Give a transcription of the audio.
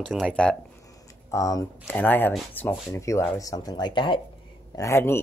Something like that. And I haven't smoked in a few hours, something like that. And I hadn't eaten.